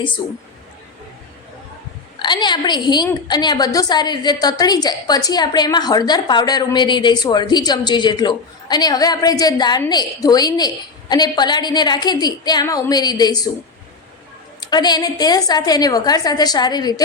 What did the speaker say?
દઈશું. અને આપણે હિંગ અને આ બધું સારી રીતે તતડી જાય પછી આપણે એમાં હળદર પાવડર ઉમેરી દઈશું, અડધી ચમચી જેટલો. અને હવે આપણે જે દાળને ધોઈને અને પલાળીને રાખી હતી તે આમાં ઉમેરી દઈશું અને એને તેલ સાથે અને વઘાર સાથે સારી રીતે.